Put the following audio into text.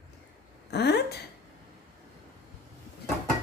At